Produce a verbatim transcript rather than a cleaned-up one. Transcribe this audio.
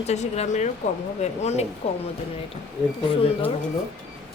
পঞ্চাশ গ্রামেরও কম হবে, অনেক কম ওজনের এটা। সুন্দর। এরপরে দেখাবো হলো।